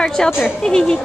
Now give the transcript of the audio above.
Park shelter.